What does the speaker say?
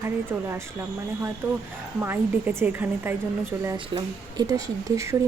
চলে আসলাম, মানে হয়তো মাই ডেকেছে এখানে, তাই জন্য চলে আসলাম। এটা সিদ্ধেশ্বরী।